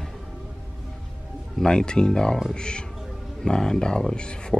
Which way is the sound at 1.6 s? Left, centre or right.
Left.